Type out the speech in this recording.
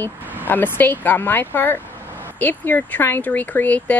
A mistake on my part. If you're trying to recreate this,